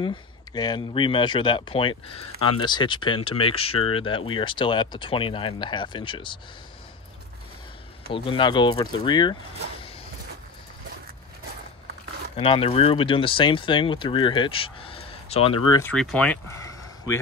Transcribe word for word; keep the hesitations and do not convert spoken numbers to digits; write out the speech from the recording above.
And remeasure that point on this hitch pin to make sure that we are still at the twenty-nine and a half inches. We'll now go over to the rear. And on the rear, we'll be doing the same thing with the rear hitch. So on the rear three point, we